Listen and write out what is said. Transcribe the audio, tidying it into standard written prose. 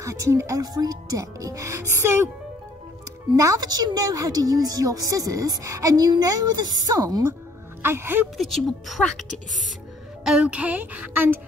Cutting every day. So now that you know how to use your scissors and you know the song, I hope that you will practice, okay? And